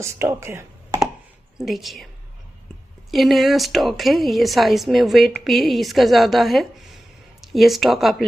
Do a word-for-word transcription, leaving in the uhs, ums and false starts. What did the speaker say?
Stock है, देखिए ये नया स्टॉक है। ये साइज में वेट भी इसका ज़्यादा है। ये स्टॉक आप।